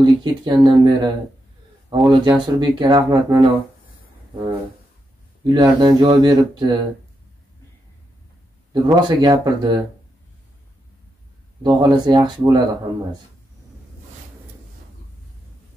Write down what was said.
Ketgandan beri. Avvalo Jasurbekka rahmat, mana uylardan joy beribdi deb rosa gapirdi. Xudo xohlasa yaxshi bo'ladi hammasi.